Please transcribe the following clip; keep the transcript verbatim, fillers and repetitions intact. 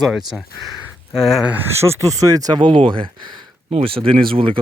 Е, Що стосується вологи, ну, ось один із вуликів.